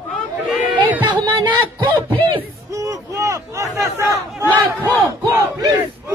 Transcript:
Et Darmanin complice. Pouvoir assassin. Macron complice.